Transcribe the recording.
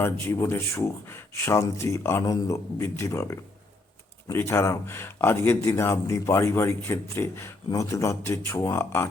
জীবনে সুখ, শান্তি, আনন্দ বৃদ্ধি পাবে। এছাড়াও আজকের দিনে আপনি পারিবারিক ক্ষেত্রে নতুনত্বের ছোঁয়া।